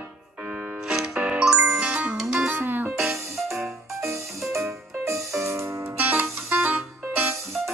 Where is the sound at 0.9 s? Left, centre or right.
Centre.